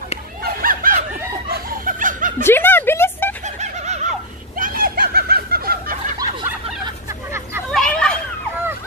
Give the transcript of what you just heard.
Gina, bilis na!